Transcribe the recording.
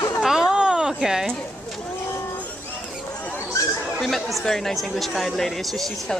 Oh, okay. We met this very nice English guide lady, so she's telling